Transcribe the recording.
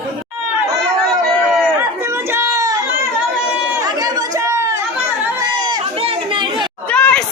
জয়।